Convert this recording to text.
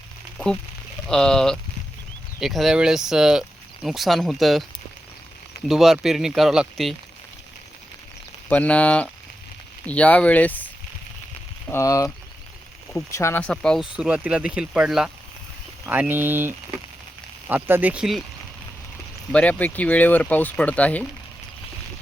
खूप एखाद्या वेळेस नुकसान होतं, दुबार पेरणी करावं लागते. पण यावेळेस खूप छान असा पाऊस सुरुवातीला देखील पडला आणि आता देखील बऱ्यापैकी वेळेवर पाऊस पडत आहे.